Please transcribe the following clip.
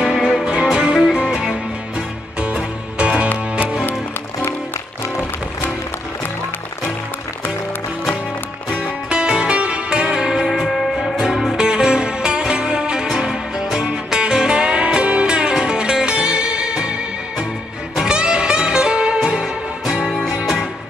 (no speech)